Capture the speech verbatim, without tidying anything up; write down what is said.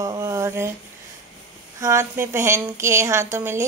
और हाथ में पहन के हाथों में ले।